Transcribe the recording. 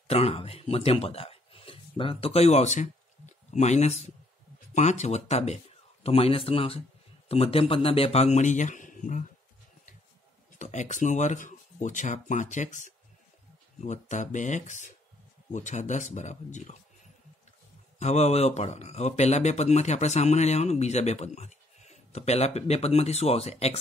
ત્રણ આવે, મધ્યમ પદ આવે, બરાબર? તો કયું આવશે? માઇનસ પાંચ વત્તા બે, તો માઇનસ ત્રણ આવશે. તો મધ્યમ પદના બે ભાગ મળી ગયા, બરાબર? તો એક્સનો વર્ગ ઓછા પાંચ એક્સ વત્તા બે એક્સ ઓછા 10 બરાબર 0. હવે અવયવ પાડવાના. હવે પહેલાં બે પદમાંથી આપણે સામાન્ય લેવાનું, બીજા બે પદમાંથી. તો પહેલાં બે પદમાંથી શું આવશે? એક્સ.